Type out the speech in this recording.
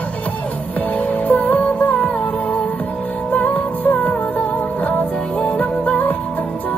두 발을 맞추던 어제의 넘버.